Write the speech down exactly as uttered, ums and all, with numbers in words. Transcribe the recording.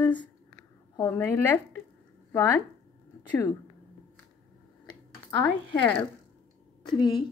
How many left? One, two. I have three.